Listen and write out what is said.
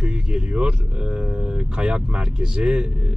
Köyü geliyor. Kayak merkezi.